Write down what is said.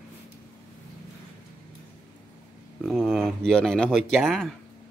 Giờ này nó hơi chá.